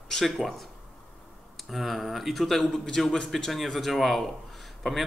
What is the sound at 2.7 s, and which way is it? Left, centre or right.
Speech, centre.